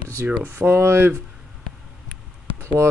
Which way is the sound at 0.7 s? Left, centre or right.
Right.